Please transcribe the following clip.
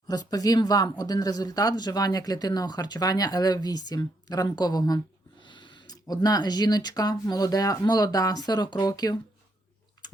Розповім вам один результат вживання клітинного харчування ЛФ8 ранкового. Одна жіночка, молода, молода, 40 років.